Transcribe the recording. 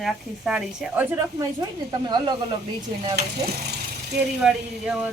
આખી સાડી છે. અજરખમાં જોઈને તમે અલગ અલગ ડિઝાઇન આવે છે. કેરીવાળી.